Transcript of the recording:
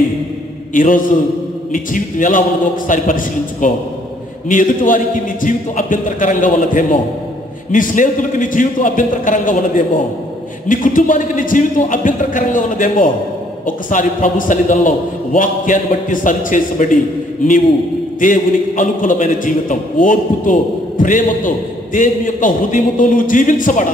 ఈరోజు నీ జీవితం ఎలా ఉన్నదో ఒకసారి పరిశీలించుకో. నీ ఎదుటి వారికి నీ జీవితం అభ్యంతరకరంగా ఉన్నదేమో, నీ స్నేహితులకు నీ జీవితం అభ్యంతరకరంగా ఉన్నదేమో, నీ కుటుంబానికి నీ జీవితం అభ్యంతరకరంగా ఉన్నదేమో. ఒకసారి ప్రభు సన్నిధానంలో వాక్యాన్ని బట్టి సరిచేసబడి నీవు దేవునికి అనుకూలమైన జీవితం ఓర్పుతో, ప్రేమతో, దేవుని యొక్క హృదయముతో నువ్వు జీవించబడాలి.